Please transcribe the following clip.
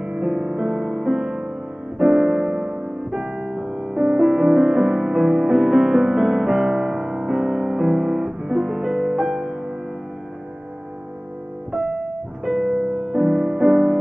(no speech)